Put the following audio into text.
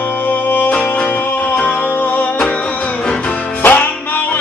Find my